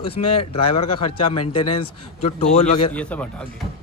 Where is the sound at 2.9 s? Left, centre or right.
Centre.